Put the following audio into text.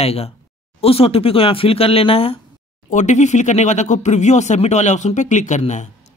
आएगा। उस OTP को यहाँ फिल कर लेना है। OTP fill करने के बाद आपको प्रीव्यू और सबमिट वाले ऑप्शन पे क्लिक करना है।